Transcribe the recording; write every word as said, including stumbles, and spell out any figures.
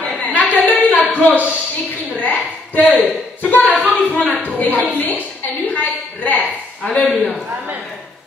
Nakendeki na gauche. Ik ging rechts. Te, sikoyo nazongi vraiment na Ik ging droite. Links en nu ga ik rechts. Alleluya.